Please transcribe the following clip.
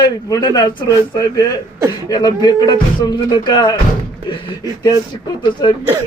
म्हणून अश्रू आहे साहेब हे. याला बेकडाचं समजू नका. इतिहास शिकवतो साहेब.